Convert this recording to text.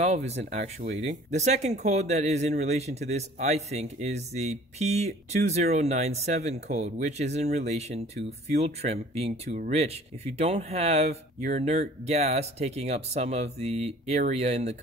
Valve isn't actuating. The second code that is in relation to this, I think, is the P2097 code, which is in relation to fuel trim being too rich. If you don't have your inert gas taking up some of the area in the